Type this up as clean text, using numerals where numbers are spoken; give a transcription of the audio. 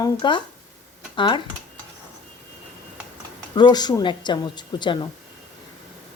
লঙ্কা আর রসুন 1 চামচ কুচানো।